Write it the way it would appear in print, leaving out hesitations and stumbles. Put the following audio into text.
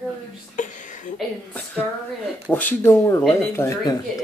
And stir it. What's she doing with her left hand? Drink it.